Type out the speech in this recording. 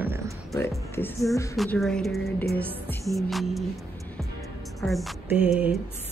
I don't know, but this is a refrigerator, there's TV, our beds.